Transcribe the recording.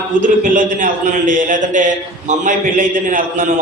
కూతురు పెళ్ళి అయితే నేను వెళ్తున్నానండి, లేదంటే మా అమ్మాయి పెళ్ళి అయితే నేను వెళ్తున్నాను.